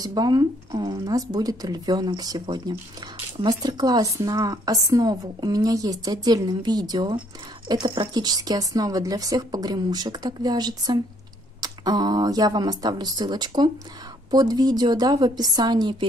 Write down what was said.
Просьбам у нас будет львенок сегодня. Мастер-класс на основу у меня есть отдельным видео. Это практически основа для всех погремушек, так вяжется. Я вам оставлю ссылочку под видео, да, в описании.